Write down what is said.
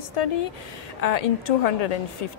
Study in 250.